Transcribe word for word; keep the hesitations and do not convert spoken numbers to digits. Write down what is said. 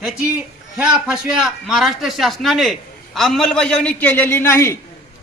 त्याची ह्या फसव्या महाराष्ट्र शासनाने अंमलबजावणी केलेली नाही.